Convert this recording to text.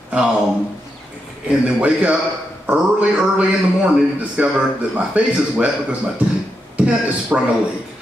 And then wake up early, early in the morning to discover that my face is wet because my tent has sprung a leak.